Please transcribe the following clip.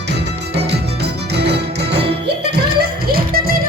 ఇంతకాలం ఇంత.